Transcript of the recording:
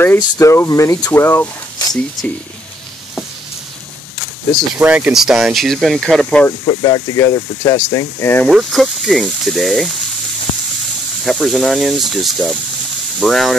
Stove Mini 12 CT. This is Frankenstein. She's been cut apart and put back together for testing. And we're cooking today. Peppers and onions, just brown.